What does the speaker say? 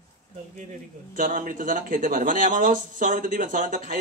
চরণামৃত যেন খেতে পারে, মানে এমন ভাবে চরণামৃত দিবেন চরণামৃত খাইয়ে।